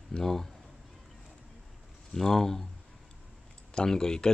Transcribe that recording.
No. No. Tango i Cash.